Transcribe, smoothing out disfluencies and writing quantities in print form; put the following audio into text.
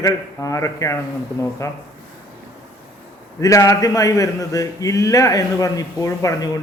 ആരൊക്കെയാണെന്ന് നമുക്ക് നോക്കാം. ഇതിലാദ്യമായി വരുന്നത് ഇല്ല എന്ന് പറഞ്ഞ് ഇപ്പോഴും പറഞ്ഞുകൊണ്ട്.